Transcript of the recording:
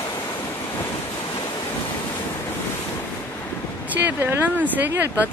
Che, pero hablando en serio, el patio.